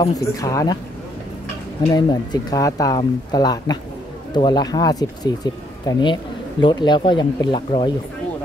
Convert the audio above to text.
องสินค้านะ มันไม่เหมือนสินค้าตามตลาดนะ ตัวละ50 40แต่นี้ลดแล้วก็ยังเป็นหลักร้อยอยู่